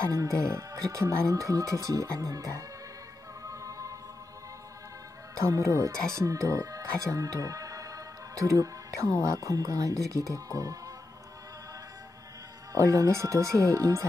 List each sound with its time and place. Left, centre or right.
0.1 s speech: right
3.4 s music: right
5.4 s speech: right
12.7 s speech: right